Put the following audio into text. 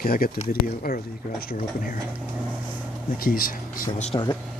Okay, I got the video or the garage door open here, the keys, so I'll start it.